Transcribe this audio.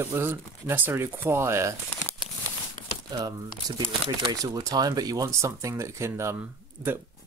It doesn't necessarily require to be refrigerated all the time, but you want something that can that.